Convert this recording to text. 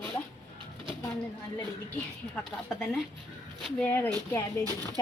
മണ്ണ് നല്ല രീതിക്ക് ഇളക്കാം. അപ്പം തന്നെ വേഗം ഈ ക്യാബേജ്.